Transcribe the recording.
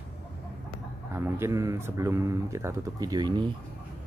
Nah, mungkin sebelum kita tutup video ini,